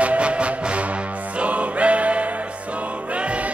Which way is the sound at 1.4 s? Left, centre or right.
Right.